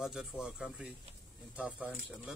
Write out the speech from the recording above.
Budget for our country in tough times, and let